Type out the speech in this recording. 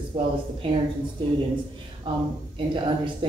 As well as the parents and students, and to understand.